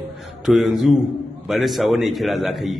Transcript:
To yanzu, barista, wane kira za ka yi?